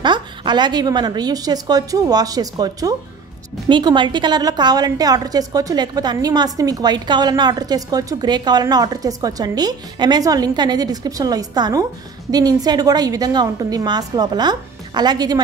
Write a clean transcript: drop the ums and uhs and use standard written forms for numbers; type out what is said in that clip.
అలాగే ఇవి మనం రీయూజ్ చేసుకోవచ్చు, వాష్ చేసుకోవచ్చు. మీకు మల్టీ కలర్లో కావాలంటే ఆర్డర్ చేసుకోవచ్చు, లేకపోతే అన్ని మాస్క్ మీకు వైట్ కావాలన్నా ఆర్డర్ చేసుకోవచ్చు, గ్రే కావాలన్నా ఆర్డర్ చేసుకోవచ్చు అండి. అమెజాన్ లింక్ అనేది డిస్క్రిప్షన్లో ఇస్తాను. దీని ఇన్సైడ్ కూడా ఈ విధంగా ఉంటుంది మాస్క్ లోపల. అలాగే ఇది.